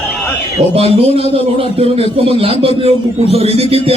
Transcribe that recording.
ಒಬ್ಬ ಲೂನಾದಲ್ಲಿ ಓಡಾಡ್ತಿರೋ ಎತ್ಕೊಂಡ್ಬಂದು ಲ್ಯಾಂಬೋರ್ಗಿನಿ ಕೂಡ್ಸೋರು. ಇದಕ್ಕಿಂತ.